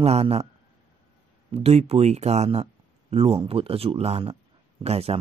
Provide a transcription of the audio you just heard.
Lana, duipui kana, luang but azuh lana, gaychamv.